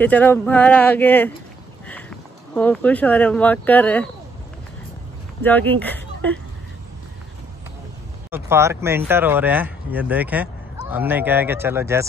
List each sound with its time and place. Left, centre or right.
0.0 s speech: centre
5.4 s speech: centre
8.3 s speech: centre